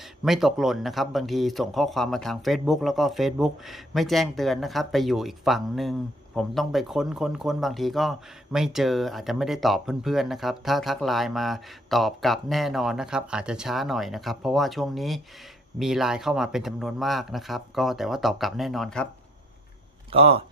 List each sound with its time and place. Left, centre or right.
0.2 s speech: centre
20.1 s speech: centre